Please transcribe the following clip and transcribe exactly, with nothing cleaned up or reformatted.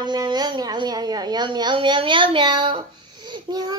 Meow, meow, meow, meow, meow, meow, meow, meow, meow, meow. Meow.